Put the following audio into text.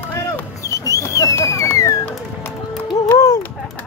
Woohoo!